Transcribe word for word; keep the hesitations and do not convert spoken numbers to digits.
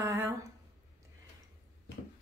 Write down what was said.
While.